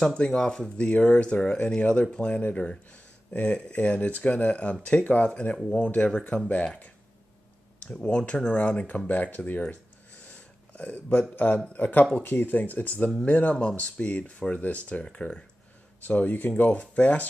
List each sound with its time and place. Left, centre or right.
0.0 s speech: centre
7.9 s speech: centre; by 9.6 s left
10.2 s a sound: left
11.7 s speech: left
16.1 s speech: left
16.8 s speech: left